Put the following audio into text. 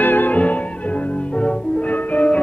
(no speech)